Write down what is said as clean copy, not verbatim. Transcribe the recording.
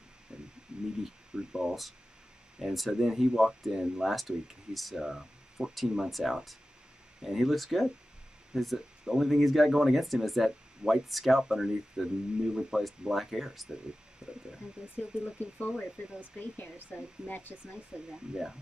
and meaty root balls. And so then he walked in last week. He's 14 months out, and he looks good. The only thing he's got going against him is that white scalp underneath the newly placed black hairs that we put up there. I guess he'll be looking forward for those gray hairs, so it matches nicely then. Yeah.